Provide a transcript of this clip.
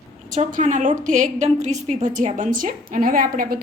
ચોખાના લોટથી એકદમ ક્રિસ્પી ભજીયા બનશે. અને હવે આપણે બધું.